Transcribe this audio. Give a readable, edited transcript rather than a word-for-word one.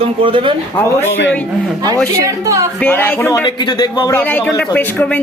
করে দেবেন। অবশ্যই অবশ্যই। বেল আর এখনো অনেক কিছু দেখবো আমরা, আসুন আমাদের বেল আইকনটা প্রেস করবেন।